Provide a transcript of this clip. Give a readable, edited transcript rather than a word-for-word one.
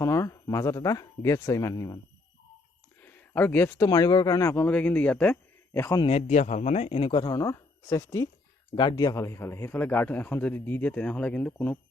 মাজত এটা গেপছ হয় ইমানখিনিমান। আৰু গেপছটো মাৰিবৰ কাৰণে আপোনালোকে কিন্তু ইয়াতে এখন নেট দিয়া ভাল, মানে এনেকুৱা ধৰণৰ ছেফটি গাৰ্ড দিয়া ভাল। সেইফালে গাৰ্ড এখন যদি দি দিয়ে, তেনেহ'লে কিন্তু কোনো।